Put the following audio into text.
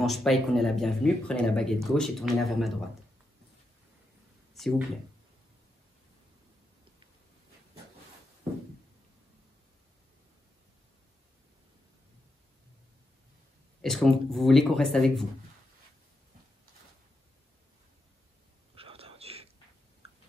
Mange pas et qu'on est la bienvenue, prenez la baguette gauche et tournez-la vers ma droite. S'il vous plaît. Est-ce que vous voulez qu'on reste avec vous? J'ai entendu.